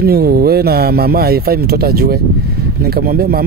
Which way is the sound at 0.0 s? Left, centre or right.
Right.